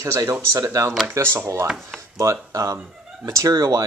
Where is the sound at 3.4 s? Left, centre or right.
Right.